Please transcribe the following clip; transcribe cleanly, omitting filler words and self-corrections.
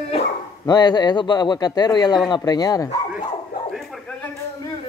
No, esos aguacateros ya la van a preñar. Sí, porque ya quedó libre.